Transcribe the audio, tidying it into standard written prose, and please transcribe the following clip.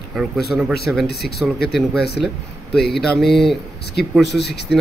আৰু question number 76লৈকে তেনেকুৱাই আছিলে। তো এইকেইটা আমি স্কিপ কৰিছোঁ। 69।